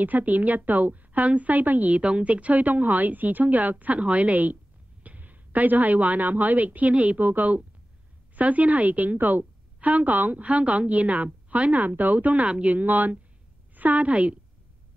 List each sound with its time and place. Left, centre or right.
0.0 s a woman's voice: right
2.0 s a woman's voice: right
7.2 s a woman's voice: right
10.4 s a woman's voice: right
12.4 s speech: right
12.7 s a woman's voice: right